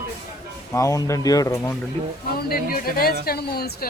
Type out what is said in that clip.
Mountain Dew order, Mountain Dew. Mountain ഡ്യൂടെ taste ആണ് monster.